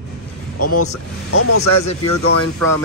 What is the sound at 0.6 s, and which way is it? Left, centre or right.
Speech, left.